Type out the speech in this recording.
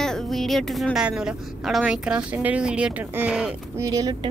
Video ഇട്ടിട്ടുണ്ടായിരുന്നല്ലോ, അവിടെ മൈക്രോസോഫ്റ്റിന്റെ ഒരു വീഡിയോയിൽ.